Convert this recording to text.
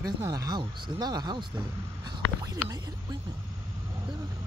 That's not a house. It's not a house there. Oh, wait a minute. Wait a minute.